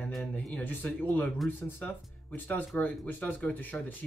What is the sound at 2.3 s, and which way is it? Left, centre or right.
Speech, left.